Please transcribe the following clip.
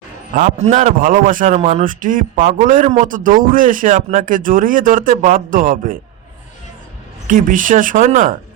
আপনার ভালোবাসার মানুষটি পাগলের মতো দৌড়ে এসে আপনাকে জড়িয়ে ধরতে বাধ্য হবে। কি বিশ্বাস হয় না?